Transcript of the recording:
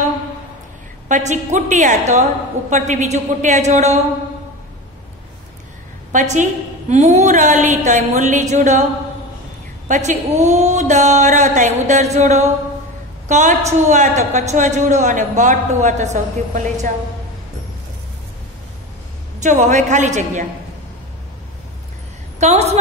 પછી કુટિયા તો ઉપરથી બીજું કુટિયા જોડો. પછી મુરલી તો એ મુરલી જોડો. પછી ઉદર તો એ ઉદર જોડો. કછુઆ તો કછુઆ જોડો અને બટુઆ તો સૌથી ઉપર લઈ જાઓ. જો હવે ખાલી જગ્યા કૌંસમાં.